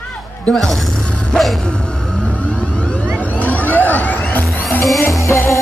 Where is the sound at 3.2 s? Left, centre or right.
Left.